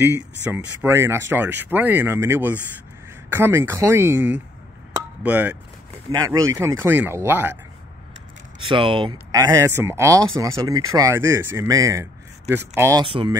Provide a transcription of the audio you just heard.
Some spray, and I started spraying them, and it was coming clean, but not really coming clean a lot. So I had some Ahhsome. I said, let me try this. And man, this Ahhsome,